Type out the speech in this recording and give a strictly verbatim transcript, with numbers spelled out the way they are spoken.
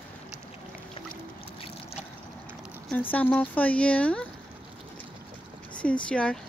And some more for you, since you are